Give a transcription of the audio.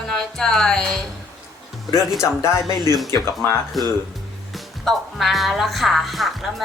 น้อยใจ เรื่องที่จำได้ไม่ลืมเกี่ยวกับม้าคือ ตกมาแล้วขาหักแล้ว